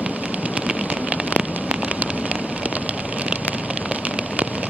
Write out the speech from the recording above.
(no speech)